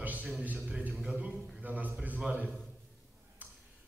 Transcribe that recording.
Аж в 1973 году, когда нас призвали.